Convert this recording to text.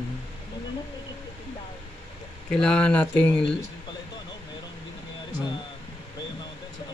Kailangan nating Din pala ito, ano? Meron din nangyayari sa Prayer Mountain sa